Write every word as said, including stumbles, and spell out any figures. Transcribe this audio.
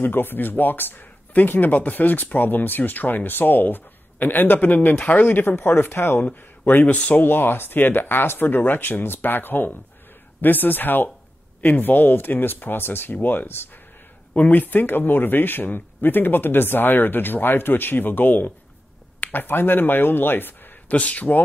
Would go for these walks thinking about the physics problems he was trying to solve and end up in an entirely different part of town where he was so lost he had to ask for directions back home. This is how involved in this process he was. When we think of motivation, we think about the desire, the drive to achieve a goal. I find that in my own life, the strong